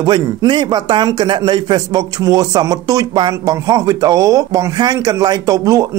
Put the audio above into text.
វិញ។ នេះបើតាមគណនី Facebook ឈ្មោះសមុទ្រទូចបានបង្ហោះវីដេអូបង្ហាញកន្លែងតូបលក់។